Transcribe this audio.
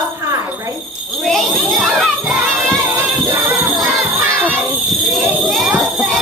Up high, ready? Ring.